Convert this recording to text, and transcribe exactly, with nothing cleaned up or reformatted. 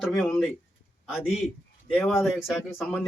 మాత్రమే ఉంది. అది దేవాదాయ శాఖకు సంబంధించి.